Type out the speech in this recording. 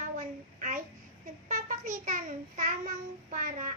Ay nagpapakita ng tamang para.